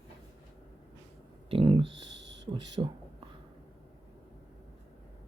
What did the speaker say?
Things 어딨어?